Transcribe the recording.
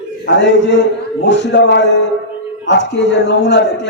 আর এই যে মুর্শিদাবাদে আজকে যে নমুনা দেখলেন।